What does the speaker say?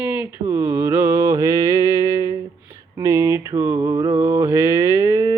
নিঠুর হে, নিঠুর হে।